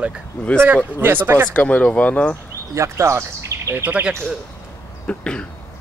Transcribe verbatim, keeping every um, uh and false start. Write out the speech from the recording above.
Wyspa, jak- nie, to wyspa tak jak- skamerowana. Jak tak. E, To tak jak... e,